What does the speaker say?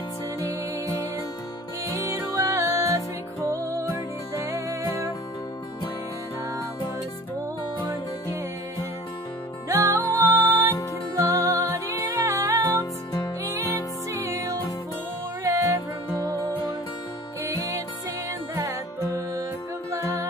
In. It was recorded there when I was born again. No one can blot it out. It's sealed forevermore. It's in that book of life.